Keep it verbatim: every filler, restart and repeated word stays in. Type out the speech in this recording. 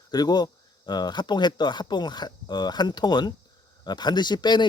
그리고 어, 합봉했던 합봉 하- 어, 한 통은 어, 반드시 빼내.